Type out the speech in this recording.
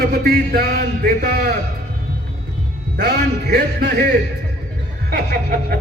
छत्रपती दान देतात, दान घेत नाहीत.